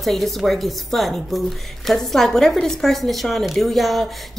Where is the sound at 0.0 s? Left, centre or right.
Centre.